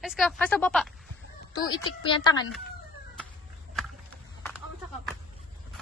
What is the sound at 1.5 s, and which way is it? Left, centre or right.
Speech, centre.